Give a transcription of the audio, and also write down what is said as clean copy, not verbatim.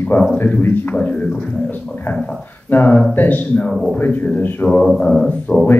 关，我对独立机关绝对不可能有什么看法。那但是呢，我会觉得说，所谓。